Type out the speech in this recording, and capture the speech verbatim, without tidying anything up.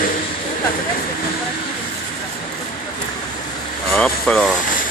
Hoppala.